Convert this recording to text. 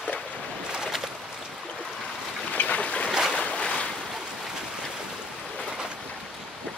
(no speech)